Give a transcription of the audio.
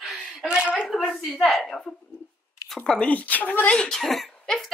Men jag vet inte vad det betyder. Jag får panik. Jag får panik. Efter.